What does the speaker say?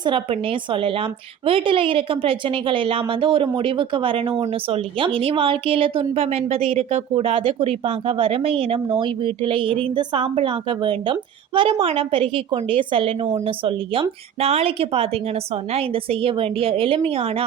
சிறப்புன்னே சொல்லலாம். வீட்டில் இருக்கும் பிரச்சனைகள் எல்லாம் வந்து ஒரு முடிவுக்கு வரணும்னு சொல்லியும், இனி வாழ்க்கையில துன்பம் என்பது இருக்கக்கூடாது. குறிப்பாக வறுமை எனும் நோய் வீட்டில் எரிந்து சாம்பலாக வேண்டும், வருமானம் பெருகி கொண்டே செல்லணும்னு சொல்லியும் நாளைக்கு பார்த்தீங்கன்னு சொன்னால் இந்த செய்ய வேண்டிய எளிமையான